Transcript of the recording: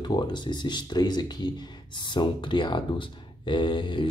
Horas. Esses três aqui são criados.